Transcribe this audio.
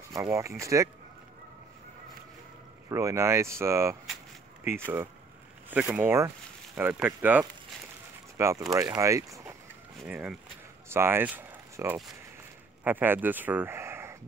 My walking stick. It's a really nice piece of sycamore that I picked up. It's about the right height and size. So I've had this for